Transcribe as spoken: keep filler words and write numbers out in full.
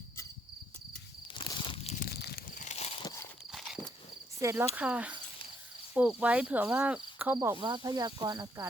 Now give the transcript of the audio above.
เสร็จแล้วค่ะ ปลูกไว้เผื่อว่าเขาบอกว่าพยากรณ์อากาศ